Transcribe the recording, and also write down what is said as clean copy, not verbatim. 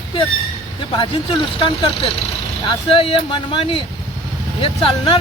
ते भाजींचं नुकसान करतात. असं हे मनमानी हे चालणार.